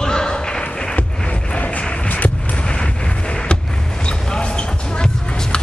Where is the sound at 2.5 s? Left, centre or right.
Left.